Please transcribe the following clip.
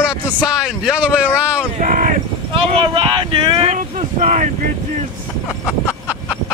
Put up the sign the other way around. Other way around, dude. Put up the sign, bitches.